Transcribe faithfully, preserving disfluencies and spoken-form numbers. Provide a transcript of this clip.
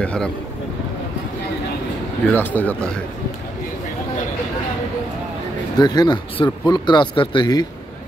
हरम ये रास्ता जाता है। देखें ना, सिर्फ पुल क्रॉस करते ही।